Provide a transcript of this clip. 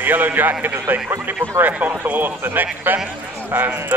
Yellow jacket as they quickly progress on towards the next fence, and